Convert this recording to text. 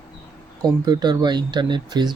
Computer বা internet.